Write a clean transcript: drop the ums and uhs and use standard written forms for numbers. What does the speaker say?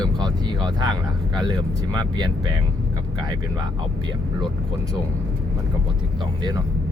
ริ่มเข้าที่เข้าทางละก็เริ่มสิมาเปลี่ยนแปลงกลับกลายเป็นว่าเอาเปรียบรถขนส่งมันก็บ่ถูกต้องเด้เนาะ